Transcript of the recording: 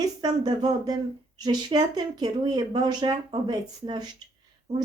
Jest on dowodem, że światem kieruje Boża obecność.